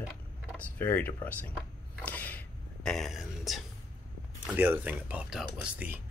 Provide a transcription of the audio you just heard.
It's very depressing. And the other thing that popped out was the